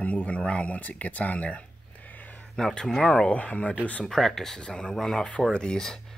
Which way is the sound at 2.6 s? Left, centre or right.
Centre.